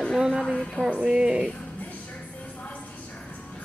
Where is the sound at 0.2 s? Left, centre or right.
Centre.